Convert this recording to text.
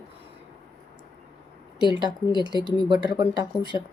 तेल टाकून घेतले. तुम्ही बटर पण टाकू शकता.